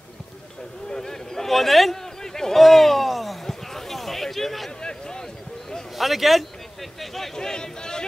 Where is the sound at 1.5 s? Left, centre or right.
Centre.